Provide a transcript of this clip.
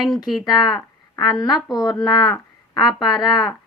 అంకిత, అన్నపూర్ణ, అపర.